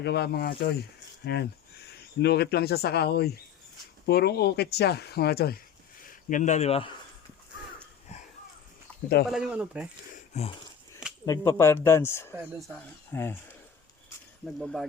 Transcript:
Gawa mga choy. Ayan. Inukit lang siya sa kahoy. Purong ukit siya mga choy. Ganda, di ba? Ito. Pala yung ano, pre? Nagpa-fire dance. Kaya doon sa Ayan. nagbabago.